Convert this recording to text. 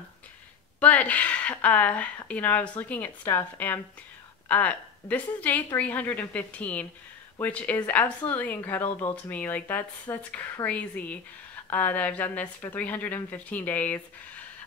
But, you know, I was looking at stuff, and this is day 315, which is absolutely incredible to me. Like, that's crazy that I've done this for 315 days.